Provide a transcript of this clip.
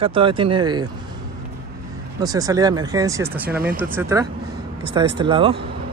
Acá todavía tiene, no sé, salida de emergencia, estacionamiento, etcétera, que está de este lado.